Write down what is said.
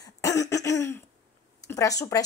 Прошу прощения.